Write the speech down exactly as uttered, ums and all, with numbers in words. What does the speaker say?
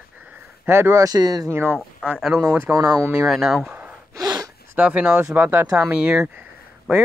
Head rushes, you know, I, I don't know what's going on with me right now. Stuff, you know, it's about that time of year. But